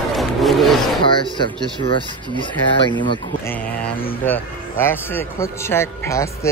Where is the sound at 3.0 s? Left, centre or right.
Centre.